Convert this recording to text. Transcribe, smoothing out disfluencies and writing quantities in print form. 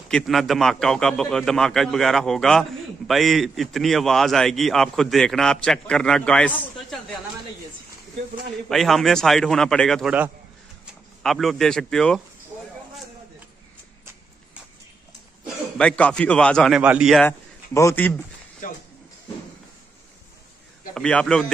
कितना धमाका वगैरह होगा भाई, इतनी आवाज आएगी, आप खुद देखना, आप चेक करना गाइस। भाई हमें साइड होना पड़ेगा थोड़ा, आप लोग देख सकते हो भाई, काफी आवाज आने वाली है, बहुत ही। अभी आप लोग।